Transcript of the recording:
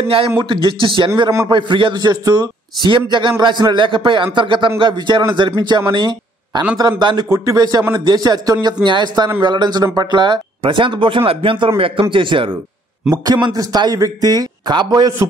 న్యాయమూర్తి justice N V రమణపై ఫిర్యాదు చేస్తూ సీఎం జగన్ రాసిన లేఖపై అంతర్గతంగా విచారణ జరిపించామని, అనంతరం దాన్ని కొట్టివేశామని దేశ అత్యున్నత న్యాయస్థానం వెల్లడించడం పట్ల ప్రశాంత్ భూషణ్ అభ్యంతరం వ్యక్తం చేశారు. ముఖ్యమంత్రి స్థాయి వ్యక్తి, కాబోయే.